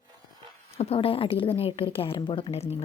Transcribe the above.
അപ്പോൾ അവിടെ അടിയിൽ തന്നെ ആയിട്ടൊരു ക്യാരം ബോർഡൊക്കെ ഉണ്ടായിരുന്നു. ഞങ്ങൾ.